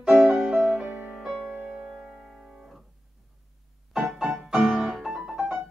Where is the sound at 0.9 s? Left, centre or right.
Right.